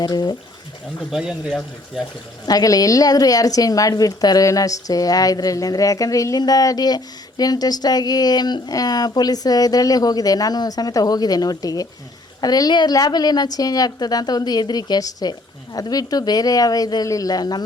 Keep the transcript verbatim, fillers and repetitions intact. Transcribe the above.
ಅಂದ್ರೆ ಭಯ ಅಂದ್ರೆ ಯಾವ ರೀತಿ, ಯಾಕೆ ಭಯ? ಹಾಗೆಲ್ಲ ಎಲ್ಲಿಯಾದರೂ ಯಾರು ಚೇಂಜ್ ಮಾಡಿಬಿಡ್ತಾರೋ ಏನೋ ಅಷ್ಟೇ ಆ ಇದರಲ್ಲಿ. ಅಂದರೆ ಯಾಕಂದರೆ ಇಲ್ಲಿಂದ D D N test ಆಗಿ ಪೊಲೀಸ್ ಇದರಲ್ಲಿ ಹೋಗಿದೆ, ನಾನು ಸಮೇತ ಹೋಗಿದ್ದೇನೆ ಒಟ್ಟಿಗೆ. ಆದರೆ ಎಲ್ಲಿ ಲ್ಯಾಬಲ್ಲಿ ಏನಾದ್ರು ಚೇಂಜ್ ಆಗ್ತದಾ ಅಂತ ಒಂದು ಹೆದರಿಕೆ ಅಷ್ಟೇ. ಅದು ಬಿಟ್ಟು ಬೇರೆ ಯಾವ ಇದರಲ್ಲಿ ಇಲ್ಲ ನಮ್ಮ.